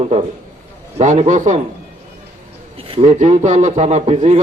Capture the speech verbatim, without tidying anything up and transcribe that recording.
ఉంటారు. దానికోసం మీ జీవితాల్లో చాలా బిజీగా.